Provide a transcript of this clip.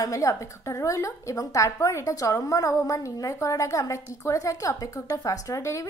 Normally অপেক্ষকটা রইলো এবং তারপর এটা চরম মান অবমান নির্ণয় করার আগে আমরা কি করে থাকি, অপেক্ষকটা first order derivative.